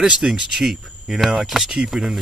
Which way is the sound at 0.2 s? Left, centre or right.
Centre.